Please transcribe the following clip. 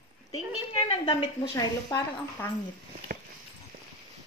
Tingin nga ng damit mo, Shiloh, parang ang pangit.